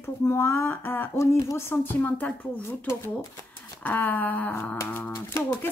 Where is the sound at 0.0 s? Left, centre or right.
Left.